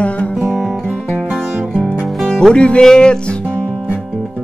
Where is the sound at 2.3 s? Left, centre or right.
Centre.